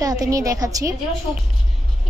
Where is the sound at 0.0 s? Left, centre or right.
Centre.